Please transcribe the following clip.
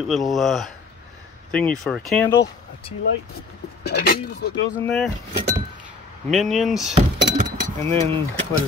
Little thingy for a candle, a tea light, I believe is what goes in there. Minions, and then what